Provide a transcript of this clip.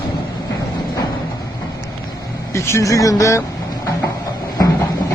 İkinci günde.